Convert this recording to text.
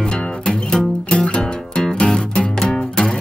(no speech)